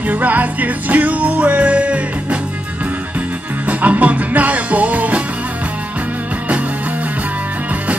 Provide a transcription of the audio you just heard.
Your eyes gives you away. I'm undeniable.